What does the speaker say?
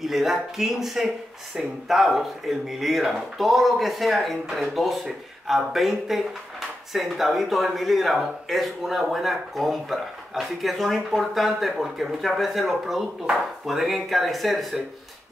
Y le da 15 centavos el miligramo. Todo lo que sea entre 12 a 20 centavitos el miligramo es una buena compra. Así que eso es importante porque muchas veces los productos pueden encarecerse.